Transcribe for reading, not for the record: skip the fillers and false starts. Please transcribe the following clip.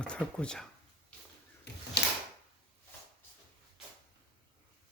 탁구장.